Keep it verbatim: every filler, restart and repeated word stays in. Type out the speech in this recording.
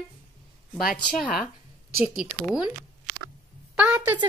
बादशहा चकित होऊन पाहतच.